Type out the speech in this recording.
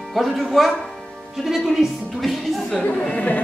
Quand je te vois, je deviens tout lisse, tout lisse.